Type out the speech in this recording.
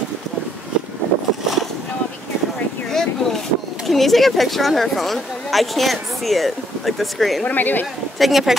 Noah, be careful right here. Can you take a picture on her phone? I can't see it, like the screen. What am I doing? Taking a picture.